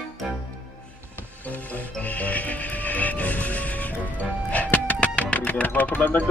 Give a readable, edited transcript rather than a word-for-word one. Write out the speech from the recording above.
Welcome bij.